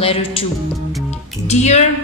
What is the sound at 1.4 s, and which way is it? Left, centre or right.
Speech, centre.